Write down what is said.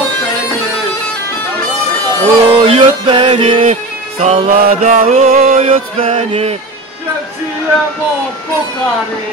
Uyut beni, salla da uyut beni. Şemsiye kokari.